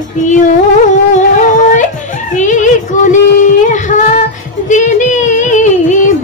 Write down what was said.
কোনে।